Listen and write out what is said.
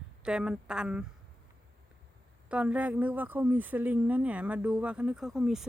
แต่มันตัน ตอนแรกนึกว่าเขามีสลิงนะเนี่ย มาดูว่าเขานึกเขามีส